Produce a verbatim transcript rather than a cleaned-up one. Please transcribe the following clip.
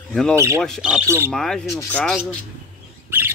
Renovou a plumagem, no caso.